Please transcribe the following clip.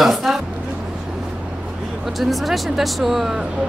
Отже, незважаючи на те, що